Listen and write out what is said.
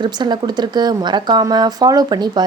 டிஸ்கிரிப்ஷனில் கொடுத்துருக்கு, மறக்காமல் ஃபாலோ பண்ணி பாருங்க.